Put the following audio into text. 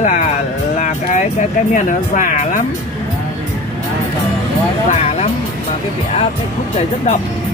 Là cái men nó già lắm, già lắm mà cái vẽ cái khúc này rất đậm.